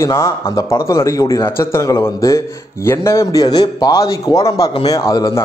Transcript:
அந்த படத்தில் நடிக்கக்கூடிய நட்சத்திரங்களை வந்து எண்ணவே முடியாது. பாதி கோடம்பாக்கமே அதில் இருந்து.